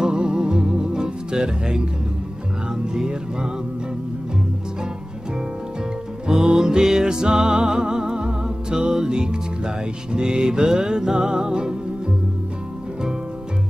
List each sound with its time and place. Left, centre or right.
0.0 s music: centre
6.2 s music: centre